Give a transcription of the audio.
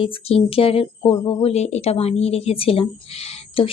Skin care করবো বলে এটা বানিয়ে রেখেছিলাম। তো।